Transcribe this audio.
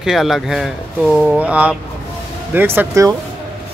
अलग है। तो आप देख सकते हो।